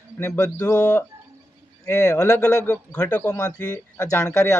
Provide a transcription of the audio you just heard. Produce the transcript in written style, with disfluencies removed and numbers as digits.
અને બધું એ અલગ અલગ ઘટકોમાંથી આ જાણકારી.